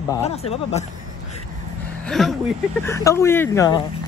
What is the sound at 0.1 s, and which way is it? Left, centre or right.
Speech, centre.